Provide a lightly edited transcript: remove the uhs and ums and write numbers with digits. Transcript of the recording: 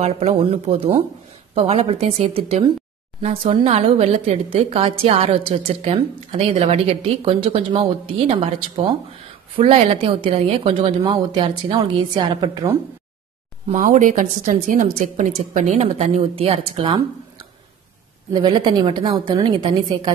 வாழைப்பழம் ஒன்று போதும். இப்போ வாழைப்பழத்தையும் சேர்த்துட்டு நான் சொன்ன அளவு வெல்லத்தை எடுத்து காய்ச்சி ஆற வச்சு வச்சுருக்கேன். அதையும் இதில் வடிகட்டி கொஞ்சம் கொஞ்சமாக ஊற்றி நம்ம அரைச்சிப்போம். ஃபுல்லாக எல்லாத்தையும் ஊற்றிடாதீங்க, கொஞ்சம் கொஞ்சமாக ஊற்றி அரைச்சிங்கன்னா உங்களுக்கு ஈஸியாக அரைப்பட்டுரும். மாவுடைய கன்சிஸ்டன்சியும் நம்ம செக் பண்ணி செக் பண்ணி நம்ம தண்ணி ஊற்றி அரைச்சிக்கலாம். இந்த வெள்ளை தண்ணி மட்டும்தான் ஊற்றணும், நீங்கள் தண்ணி சேர்க்காது.